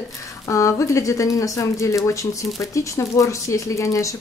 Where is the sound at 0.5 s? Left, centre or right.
Left.